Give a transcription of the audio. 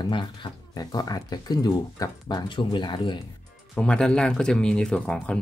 มากครับ แต่ก็อาจจะขึ้นอยู่กับบางช่วงเวลาด้วย ลงมาด้านล่างก็จะมีในส่วนของ